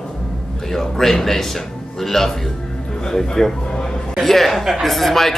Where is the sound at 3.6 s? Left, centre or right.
Centre.